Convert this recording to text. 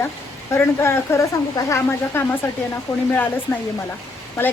कारण खरं सांगू का, ह्या माझ्या कामासाठी आहे ना कोणी मिळालंच नाही आहे मला. मला.